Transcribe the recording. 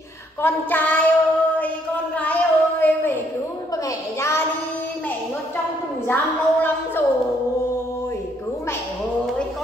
Con trai ơi, con gái ơi, về cứu mẹ ra đi, mẹ nhốt trong tù giam lâu lắm rồi, cứu mẹ với.